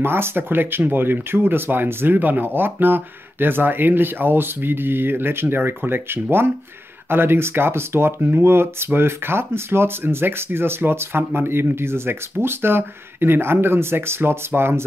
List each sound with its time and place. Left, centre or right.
0.0 s speech: right